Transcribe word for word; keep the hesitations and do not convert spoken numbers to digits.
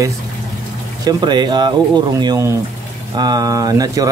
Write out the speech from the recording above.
Siyempre, uh, uurong yung uh, natural.